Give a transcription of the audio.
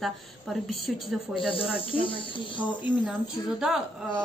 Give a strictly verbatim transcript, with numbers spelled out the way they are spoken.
Барои бисёр чизо фоида дорад, ки именно ҳам чизода.